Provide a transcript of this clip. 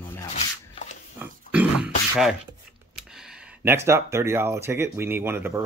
On that one. Okay. Next up, $30 ticket. We need one of the